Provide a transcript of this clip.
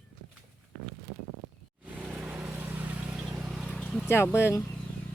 เจ้าเบิง